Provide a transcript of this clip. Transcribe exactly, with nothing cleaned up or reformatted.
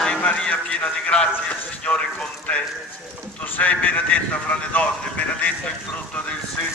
Maria, piena di grazia, il Signore è con te. Tu sei benedetta fra le donne, benedetto il frutto del seno.